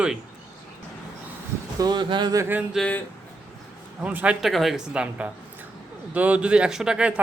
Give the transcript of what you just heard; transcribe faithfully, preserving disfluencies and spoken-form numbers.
তো এখানে দেখেন যে এখন ষাট টাকা হয়ে গেছে দামটা। তো যদি একশো টাকায়।